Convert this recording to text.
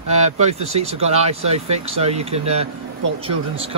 Both the seats have got ISOFIX, so you can bolt children's